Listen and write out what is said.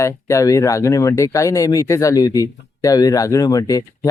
त्यावेळी रागिणी म्हणते, काही नाही, मी इथेच आली होती. त्यावेळी रागिणी म्हणते, ह्या.